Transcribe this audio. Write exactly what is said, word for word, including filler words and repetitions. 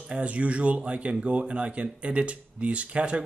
As usual, I can go and I can edit these categories.